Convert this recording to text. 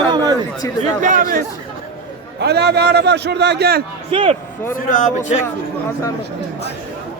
Tamam hadi. Yükle abi. Hadi abi, araba şurada, gel. Sür. Sür abi, çek. Pazarlık.